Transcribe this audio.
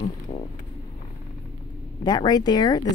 That right there, the